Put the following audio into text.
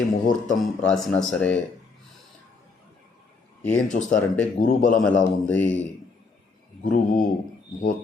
ముహూర్తం రాసినా సరే ఏం చూస్తారంటే గురుబలం ఎలా ఉంది, గురువు.